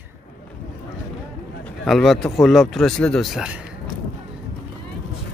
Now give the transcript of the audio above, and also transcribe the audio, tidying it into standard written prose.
Albatta qo'llab turasizlar do'stlar.